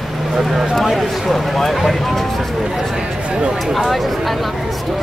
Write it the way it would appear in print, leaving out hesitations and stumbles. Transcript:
Why this store? Why did you choose this for your first feature? Oh, I love this store.